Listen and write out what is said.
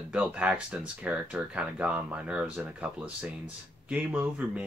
Bill Paxton's character kind of got on my nerves in a couple of scenes. Game over, man.